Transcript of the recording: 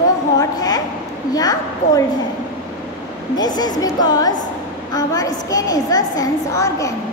वो hot है या cold है। This is because our skin is a sense organ.